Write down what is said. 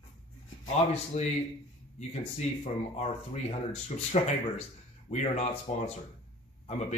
Obviously, you can see from our 300 subscribers, we are not sponsored. I'm a big